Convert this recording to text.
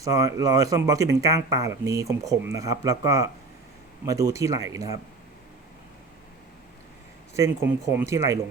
รอยส้มบล็อกที่เป็นก้างปลาแบบนี้คมๆนะครับ แล้วก็ มาดูที่ไหล่นะครับ เส้นคมๆที่ไหล่หลวง